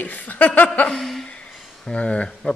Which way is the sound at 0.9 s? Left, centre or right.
Centre.